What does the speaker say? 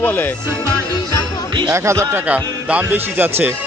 বলে? 1000 টাকা, দাম বেশি যাচ্ছে।